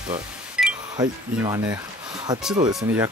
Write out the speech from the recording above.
はい、今ね、8度ですね、約。